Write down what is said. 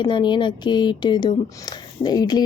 ನಾನು ಏನು ಅಕ್ಕಿ ಹಿಟ್ಟು ಇದು ಇಡ್ಲಿ.